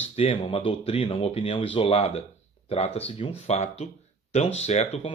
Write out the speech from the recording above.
Sistema, uma doutrina, uma opinião isolada. Trata-se de um fato tão certo como